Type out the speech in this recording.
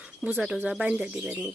বোঝা টোজা বাইন্ধা দিবেন।